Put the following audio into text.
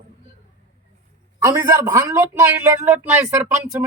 आम्ही जर भांडलोच नाही, लढलोच नाही सरपंच.